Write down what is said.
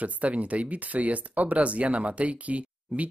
Przedstawień tej bitwy jest obraz Jana Matejki.